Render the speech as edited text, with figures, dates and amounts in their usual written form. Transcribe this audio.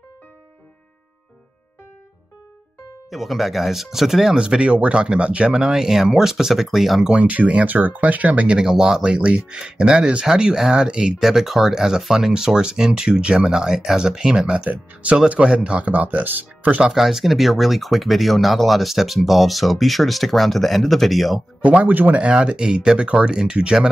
Hey, welcome back, guys. So today on this video, we're talking about Gemini, and more specifically, I'm going to answer a question I've been getting a lot lately, and that is, how do you add a debit card as a funding source into Gemini as a payment method? So let's go ahead and talk about this. First off, guys, it's going to be a really quick video, not a lot of steps involved, so be sure to stick around to the end of the video. But why would you want to add a debit card into Gemini?